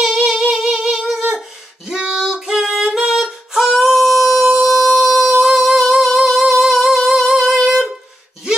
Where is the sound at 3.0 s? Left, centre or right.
Centre.